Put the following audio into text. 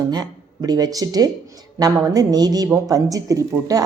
இப்படி வச்சுட்டு நம்ம வந்து நெய் தீபம் பஞ்சு திரி போட்டு.